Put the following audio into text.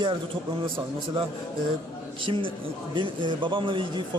Yerde toplamamıza sağlıyor. Mesela babamla ilgili.